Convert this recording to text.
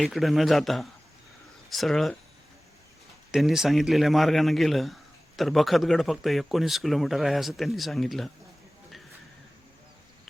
इकडं न जाता सरळ त्यांनी सांगितलेल्या मार्गानं गेलं तर बखतगड फक्त 19 किलोमीटर आहे असं त्यांनी सांगितलं.